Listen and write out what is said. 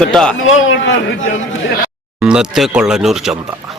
കേട്ടാ. ഇന്നത്തെ കൊള്ളന്നൂർ ചന്ത.